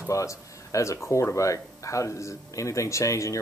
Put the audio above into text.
Spots. As a quarterback, how does anything change in your